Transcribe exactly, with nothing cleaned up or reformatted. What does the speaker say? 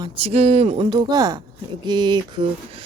지금 온도가 여기 그.